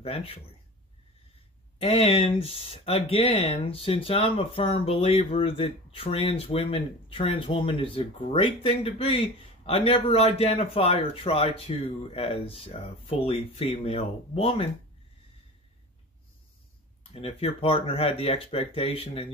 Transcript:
Eventually. And again, since I'm a firm believer that transwoman is a great thing to be, I never identify or try to as a fully female woman. And if your partner had the expectation and